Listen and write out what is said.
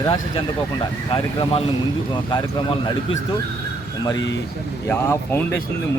నిరాశ చెందకోకుండా కార్యక్రమాలను నడిపిస్తూ మరి ఆ ఫౌండేషన్ని.